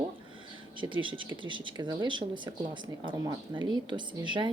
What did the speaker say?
Ще трішечки-трішечки залишилося. Класний аромат на літо, свіженький.